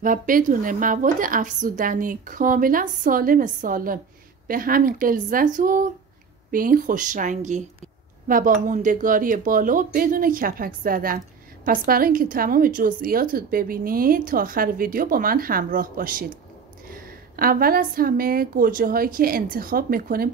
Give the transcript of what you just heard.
و بدون مواد افزودنی، کاملا سالم سالم، به همین غلظت و به این خوشرنگی و با موندگاری بالا و بدون کپک زدن. پس برای اینکه تمام جزئیات رو ببینید تا آخر ویدیو با من همراه باشید. اول از همه گوجه هایی که انتخاب می‌کنیم.